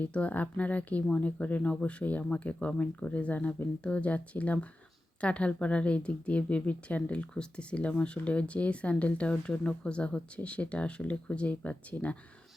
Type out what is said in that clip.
তো আপনারা কি মনে করেন অবশ্যই আমাকে কমেন্ট করে জানাবেন। তো যাচ্ছিলাম কাঁঠালপাড়ার এই দিক দিয়ে বেবির স্যান্ডেল খুঁজতেছিলাম, আসলে যে স্যান্ডেলটা ওর জন্য খোঁজা হচ্ছে সেটা আসলে খুঁজেই পাচ্ছি না।